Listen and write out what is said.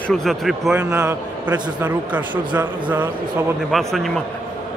Šut za 3 poena, precizna ruka, šut za slobodnim bacanjima.